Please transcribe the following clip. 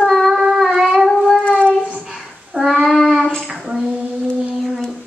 Last.